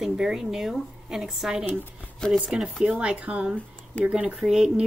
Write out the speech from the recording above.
Very new and exciting, but it's going to feel like home. You're going to create new